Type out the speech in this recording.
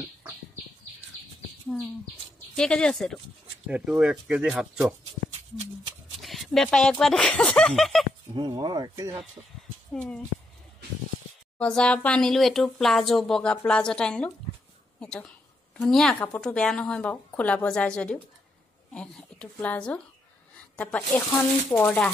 কেই কেজি আছে এইটো? এইটো 1 কেজি 700। বেপাৰীয়ে কোৱা দেখাইছে। 1 কেজি 700। বজাৰৰ পৰা আনিলোঁ এইটো প্লাজো, বগা প্লাজো এটা আনিলোঁ। এইটো ধুনীয়া কাপোৰটো, বেয়া নহয় বাৰু, খোলা বজাৰ যদিও। এইটো প্লাজো। তাৰপৰা এখন পৰ্দা।